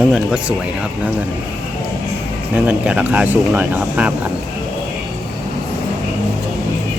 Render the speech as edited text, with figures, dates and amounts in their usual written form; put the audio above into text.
นื้อเงินก็สวยนะครับ เนื้อเงิน เนื้อเงินจะราคาสูงหน่อยนะครับ5,000